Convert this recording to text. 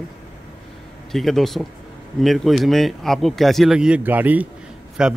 ठीक है दोस्तों, मेरे को इसमें आपको कैसी लगी ये गाड़ी?